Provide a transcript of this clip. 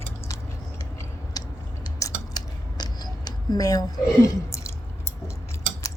แมว